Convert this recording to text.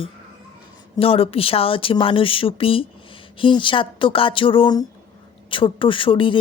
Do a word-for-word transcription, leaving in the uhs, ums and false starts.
নরপিশাচ মানুষরূপী হিংসাত্মক আচরণ, ছোট্ট শরীরে।